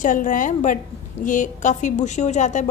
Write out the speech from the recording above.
चल रहे हैं, बट ये काफ़ी बुशी हो जाता है।